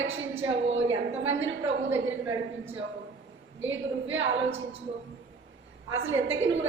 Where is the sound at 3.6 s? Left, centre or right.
Right.